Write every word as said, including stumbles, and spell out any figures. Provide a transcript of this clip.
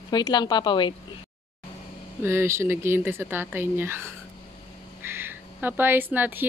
Wait lang, Papa, wait. Eh, siya naghihintay sa tatay niya. Papa is not here.